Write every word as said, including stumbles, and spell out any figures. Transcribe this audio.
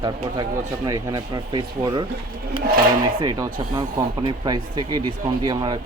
তারপর থাকবে হচ্ছে আপনার এখানে আপনার ফেস পাউডার কালার মিক্সের। এটা হচ্ছে আপনার কোম্পানির প্রাইস থেকে ডিসকাউন্ট দিয়ে আমরা।